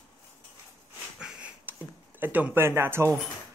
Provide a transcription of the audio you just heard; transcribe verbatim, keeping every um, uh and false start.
I don't bend at all.